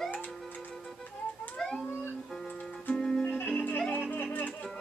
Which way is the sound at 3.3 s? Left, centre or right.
Left.